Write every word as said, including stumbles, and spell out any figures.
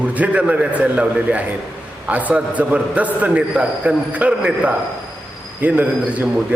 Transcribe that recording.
गुडघे त्यांना वेचायला लावलेले आहेत. असा जबरदस्त नेता, कणखर नेता हे नरेंद्रजी मोदी.